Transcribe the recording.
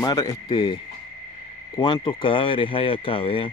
Cuántos cadáveres hay acá, vean.